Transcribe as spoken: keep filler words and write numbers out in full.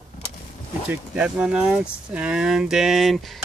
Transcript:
We take that one out, and then.